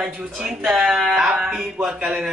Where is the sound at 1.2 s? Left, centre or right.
Centre.